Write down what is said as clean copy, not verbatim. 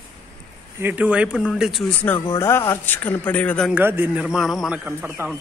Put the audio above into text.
ఎటువైపు నుండి చూసినా కూడా ఆర్చ్ కనపడే విధంగా దీని నిర్మాణం మనకు కనపడతా ఉంటుంది.